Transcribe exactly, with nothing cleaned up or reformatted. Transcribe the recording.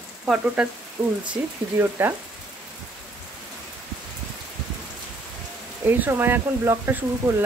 ফটোটা তুলছি, ভিডিওটা। এই সময় এখন ব্লগটা শুরু করলাম।